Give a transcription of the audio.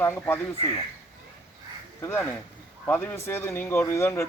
நாங்கள் பதிவு செய்வோம், சரிதானே? பதிவு செய்து நீங்கள் ஒரு இதன்.